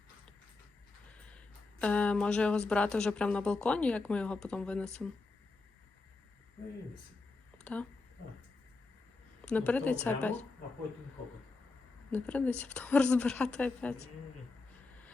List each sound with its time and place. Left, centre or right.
1.8 s speech: centre
7.6 s speech: centre
9.4 s speech: centre
12.1 s speech: centre